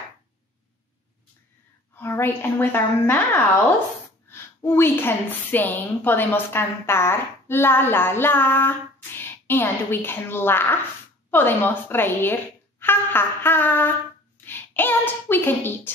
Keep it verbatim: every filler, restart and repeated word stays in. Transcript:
All right, and with our mouths, we can sing, podemos cantar, la, la, la. And we can laugh, podemos reír, ha, ha, ha. And we can eat.